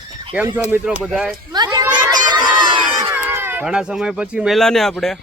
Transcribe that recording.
કેમ છો મિત્રો બધા? ઘણા સમય પછી મેલા ને આપણે.